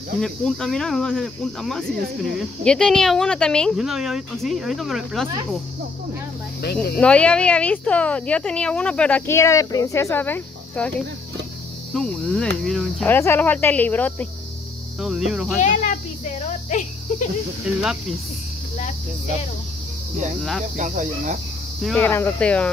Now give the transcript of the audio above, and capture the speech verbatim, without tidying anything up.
Tiene punta, mira, no hace de punta más y escribir. Yo tenía uno también. Yo no había visto, sí, había visto, pero de plástico. No, yo había visto, yo tenía uno, pero aquí era de princesa, ¿ves? Todo aquí. No, le, mira, Ahora solo falta el librote. Todo el libro falta. ¿Qué lapicerote? El lápiz. Lapicero. Bien, lápiz. Alcanza a llenar. Sí, qué grandote va.